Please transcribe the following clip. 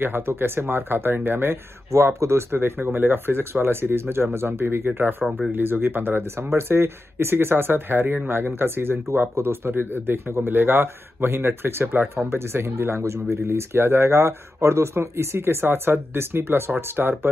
के हाथों कैसे मार खाता है इंडिया में, वो आपको दोस्तों देखने को मिलेगा फिजिक्स वाला सीरीज में, जो अमेजॉन पीवी के प्लेटफॉर्म पर रिलीज होगी 15 दिसंबर से। इसी के साथ साथ हैरी एंड मैगन का सीजन 2 आपको दोस्तों देखने को मिलेगा वही नेटफ्लिक्स के प्लेटफॉर्म पे, जिसे हिंदी लैंग्वेज में भी रिलीज किया जाएगा। और दोस्तों इसी के साथ साथ डिस्नी प्लस हॉटस्टार पर।